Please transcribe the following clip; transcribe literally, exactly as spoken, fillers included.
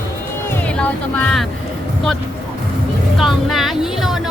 นี่เราจะมากด กล่องนะฮิโรโน